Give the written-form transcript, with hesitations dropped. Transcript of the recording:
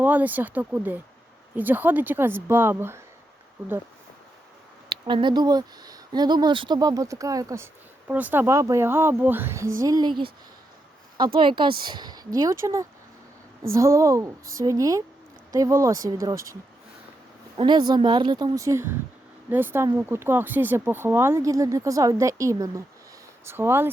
Ховалися хто куди. І заходить якась баба туди. А ми думали, вони думали, що то баба така якась проста баба Яга або зілля якісь. А то якась дівчина з головою свині та й волосся відрощені. Вони замерли там усі, десь там у кутках всі ся поховали, дід не казав, де іменно. Сховалися.